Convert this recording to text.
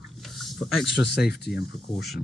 For extra safety and precaution.